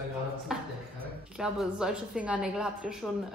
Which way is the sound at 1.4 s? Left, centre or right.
Centre.